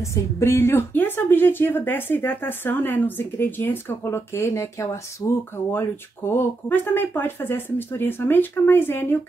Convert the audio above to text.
Sem brilho. E esse é o objetivo dessa hidratação, né, nos ingredientes que eu coloquei, né, que é o açúcar, o óleo de coco, mas também pode fazer essa misturinha somente com a maisena e o